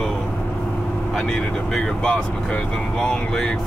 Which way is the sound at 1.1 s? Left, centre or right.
Centre.